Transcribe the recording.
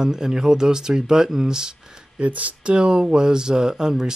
And you hold those three buttons, it still was unresponsive.